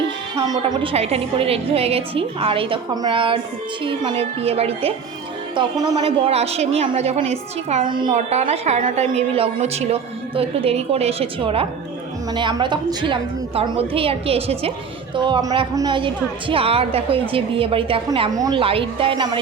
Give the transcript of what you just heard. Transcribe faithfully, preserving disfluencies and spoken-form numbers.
মোটামুটি শাড়ি টাড়ি পরে রেডি হয়ে গেছি। আর এই দেখো আমরা ঢুকছি মানে বিয়ে বাড়িতে। তখনও মানে বর আসেনি আমরা যখন এসেছি, কারণ নটা না সাড়ে নটায় মেবি লগ্ন ছিল, তো একটু দেরি করে এসেছে ওরা। মানে আমরা তখন ছিলাম, তার মধ্যেই আর কি এসেছে। তো আমরা এখন ওই যে ঢুকছি। আর দেখো এই যে বিয়ে বাড়িতে এখন এমন লাইট দেয় না, মানে।